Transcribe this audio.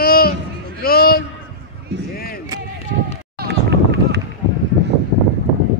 Control. Bien.